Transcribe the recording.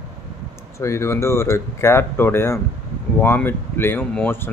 So இது வந்து ஒரு கேட்டோடைய வாமிட்லேயும் மோஷன்.